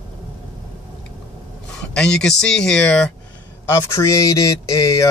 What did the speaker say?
And you can see here, I've created a